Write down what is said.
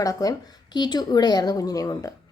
നടക്കുകയും കീറ്റു ഇവിടെയായിരുന്നു കുഞ്ഞിനെയും കൊണ്ട്.